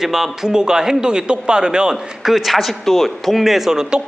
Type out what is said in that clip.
지만 부모가 행동이 똑바르면 그 자식도 동네에서는.